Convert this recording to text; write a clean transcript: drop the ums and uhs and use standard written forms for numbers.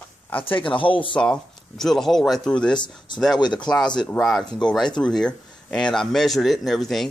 I've taken a hole saw, drilled a hole right through this, so that way the closet rod can go right through here. And I measured it and everything.